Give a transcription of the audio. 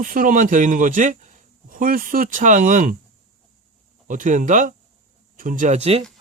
홀수로만 되어 있는 거지 홀수차항은 어떻게 된다? 존재하지